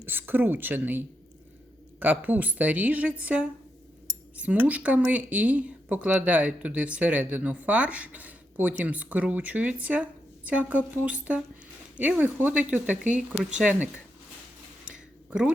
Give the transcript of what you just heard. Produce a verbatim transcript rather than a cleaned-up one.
Скручений. Капуста ріжеться смужками і покладають туди всередину фарш, потім скручується ця капуста і виходить отакий крученик.